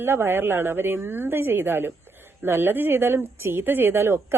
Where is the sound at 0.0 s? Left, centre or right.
Right.